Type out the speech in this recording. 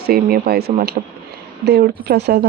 సేమియా పాయసం అట్లా దేవుడికి ప్రసాదం.